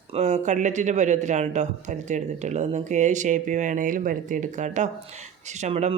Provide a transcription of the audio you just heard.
കട്ട്ലറ്റിന്റെ പരുവത്തിലാണ് കേട്ടോ പരത്തിയെടുത്തിട്ടുള്ളത്. നിങ്ങൾക്ക് ഏത് ഷേപ്പിൽ വേണമെങ്കിലും പരത്തിയെടുക്കാം കേട്ടോ. ശേഷം നമ്മുടെ